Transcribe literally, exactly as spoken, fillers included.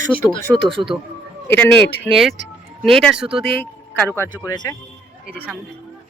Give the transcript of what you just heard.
সুতো সুতো সুতো, এটা net net net আর সুতো দিয়ে কারুকার্য করেছে। এই যে সামনে।